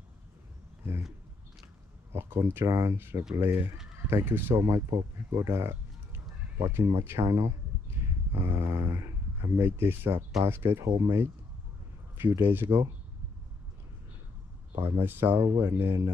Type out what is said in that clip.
Yeah. អរគុណច្រើនជម្រាបលា Thank you so much for people that watching my channel. I made this basket homemade a few days ago by myself, and then.